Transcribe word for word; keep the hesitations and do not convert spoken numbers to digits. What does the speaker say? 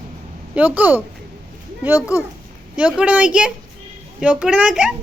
ജോക്കു, ജോക്കു, ജോക്കു ഇവിടെ നോക്കിയേ, ജോക്കു ഇവിടെ നോക്ക.